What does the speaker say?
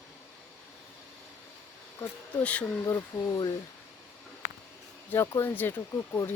কত সুন্দর ফুল। যখন যেটুকু করি।